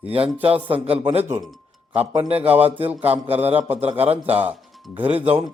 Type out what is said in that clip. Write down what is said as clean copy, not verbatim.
यांच्या संकल्पनेतून कापडणे गावातील काम करणाऱ्या पत्रकारांच्या घरी जाऊन.